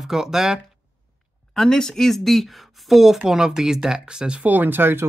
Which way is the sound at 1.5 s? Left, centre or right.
Centre.